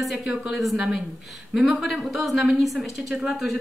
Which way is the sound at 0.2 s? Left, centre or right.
Centre.